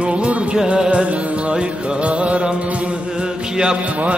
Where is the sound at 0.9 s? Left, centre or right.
Right.